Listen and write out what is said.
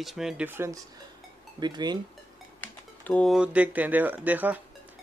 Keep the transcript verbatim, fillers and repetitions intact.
बीच में difference between, तो देखते हैं। दे, देखा।